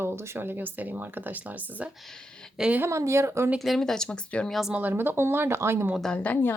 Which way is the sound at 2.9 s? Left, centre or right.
Right.